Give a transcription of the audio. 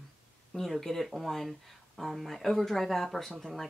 You know, get it on my Overdrive app or something like